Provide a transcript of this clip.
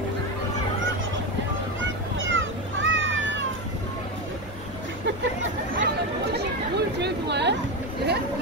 뭘 제일 좋아해? 예?